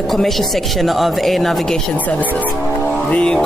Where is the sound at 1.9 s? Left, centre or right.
Centre.